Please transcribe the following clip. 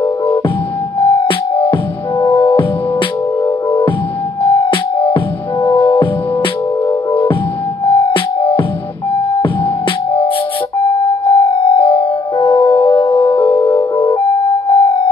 (no speech)